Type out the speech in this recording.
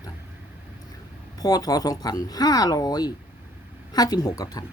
พ.ศ. 2556ครับท่าน